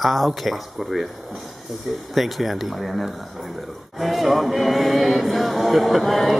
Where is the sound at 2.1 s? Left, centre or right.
Centre.